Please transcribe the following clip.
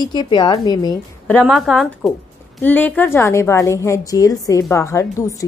के प्यार में रमाकांत को लेकर जाने वाले हैं जेल से बाहर दूसरी।